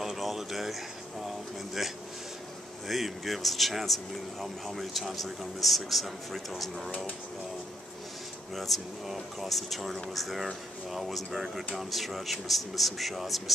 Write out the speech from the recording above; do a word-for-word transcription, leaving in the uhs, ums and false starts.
At all today, um, and they they even gave us a chance. I mean, how, how many times are they going to miss six, seven free throws in a row? Um, we had some uh, costly turnovers there. Uh, I wasn't very good down the stretch, missed, missed some shots, missed.